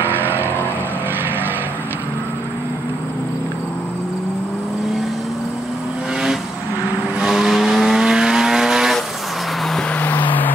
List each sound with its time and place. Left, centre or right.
0.0 s vehicle: right
7.2 s vehicle: centre
9.9 s vehicle: left